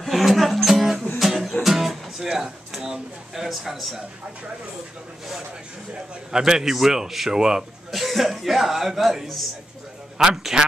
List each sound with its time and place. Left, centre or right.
0.0 s music: centre
2.2 s a man's voice: centre
6.3 s a man's voice: centre
7.9 s a man's voice: centre